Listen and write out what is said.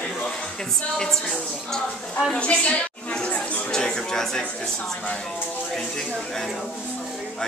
It's really neat. Jacob Jazic, this is my painting, and I